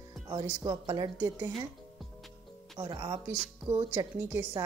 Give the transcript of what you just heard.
और इसको अब पलट देते हैं। और आप इसको चटनी के साथ।